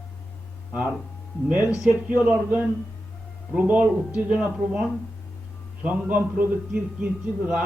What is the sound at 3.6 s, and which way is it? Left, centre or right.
A man's voice, right.